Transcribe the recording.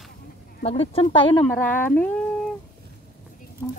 Maglitson tayo na marami.